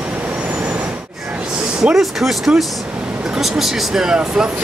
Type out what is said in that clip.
What is couscous? The couscous is the fluffy.